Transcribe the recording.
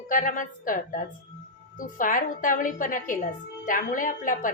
तुकारामास कळताच, तू फार उतावळेपणा केलास, त्यामुळे आपला.